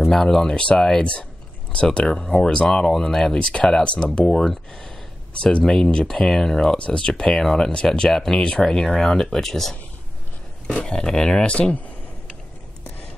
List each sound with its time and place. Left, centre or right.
0.1 s speech: centre